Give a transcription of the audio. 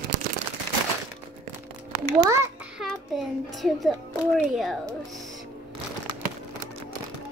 What happened to the Oreos?